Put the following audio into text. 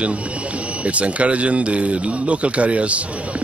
It's encouraging the local carriers.